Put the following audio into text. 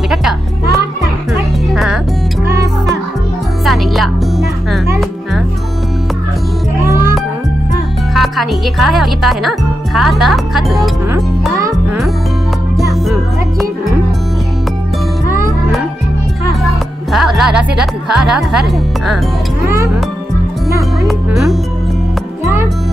बेटा टा। हाँ। सा नहीं, ला। हाँ हाँ। खा खा नहीं, ये खा है और ये ता है ना। खा ता खत। घ रा, रा से रथ, घा रा घर। हाँ।